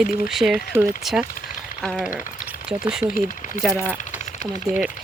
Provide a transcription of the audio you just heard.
দিবসের শুভেচ্ছা। আর যত শহীদ যারা আমাদের।